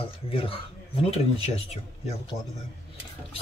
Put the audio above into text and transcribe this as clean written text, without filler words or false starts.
Вверх внутренней частью я выкладываю.